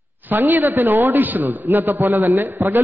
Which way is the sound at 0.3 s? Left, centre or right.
Right.